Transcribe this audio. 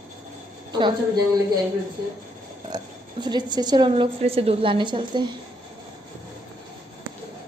क्या? फ्रिज से। चलो हम लोग फ्रिज से दूध लाने चलते हैं।